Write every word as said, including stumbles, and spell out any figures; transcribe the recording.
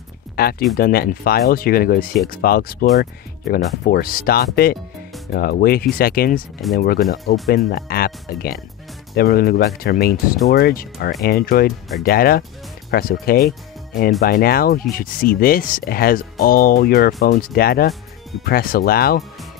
After you've done that in files, you're gonna go to C X File Explorer. You're gonna force stop it, uh, wait a few seconds, and then we're gonna open the app again. Then we're gonna go back to our main storage, our Android, our data, press okay. And by now, you should see this. It has all your phone's data. You press allow.